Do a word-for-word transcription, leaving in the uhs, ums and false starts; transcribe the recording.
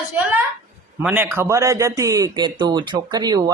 મને ખબર જ હતી કે તું છોકરીઓ.